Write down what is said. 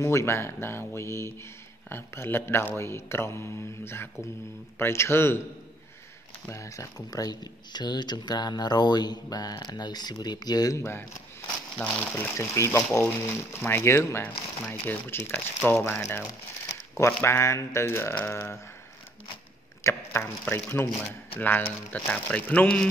មួយបាទ ដោយផលិតដោយក្រុមសហគមន៍ព្រៃឈើបាទ សហគមន៍ព្រៃឈើចង្ក្រានរយបាទ នៅសៀមរាបយើងបាទ ដោយផលិតចេញពីបងប្អូនខ្មែរយើងបាទ ខ្មែរយើងប្រជាកសិករបាទ ដែលគាត់បានទៅកាប់តាមព្រៃភ្នំបាទ ឡើងទៅតាមព្រៃភ្នំ។